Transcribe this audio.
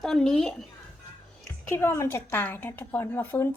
ต้นนี้ คิดว่ามันจะตายนะแต่พอมาฟื้น